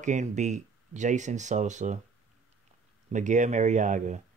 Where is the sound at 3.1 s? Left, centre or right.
Right.